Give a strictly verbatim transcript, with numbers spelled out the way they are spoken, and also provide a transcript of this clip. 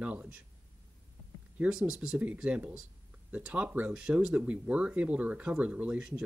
Knowledge. Here are some specific examples. The top row shows that we were able to recover the relationship.